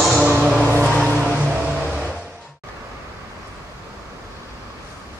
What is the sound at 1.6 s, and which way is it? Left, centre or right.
Vehicle, centre.